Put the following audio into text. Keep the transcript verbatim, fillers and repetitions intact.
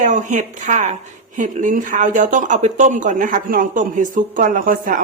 วเห็ดค่ะ เห็ดลิ้นขาวเดี๋ยวต้องเอาไปต้มก่อนนะคะพี่น้องต้มให้สุกก่อนแล้วก็จะ